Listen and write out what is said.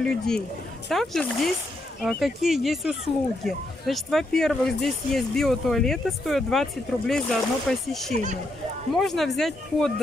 Людей. Также здесь какие есть услуги. Значит, во-первых, здесь есть биотуалеты, стоят 20 рублей за одно посещение. Можно взять под.